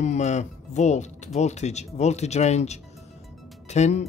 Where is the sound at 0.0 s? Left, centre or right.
Left.